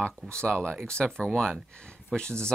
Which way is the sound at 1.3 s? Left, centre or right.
Centre.